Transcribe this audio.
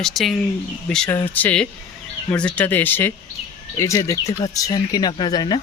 Interesting বিষয় হচ্ছে মসজিদটাতে এসে এই যে দেখতে পাচ্ছেন কিনা আপনারা জানি না।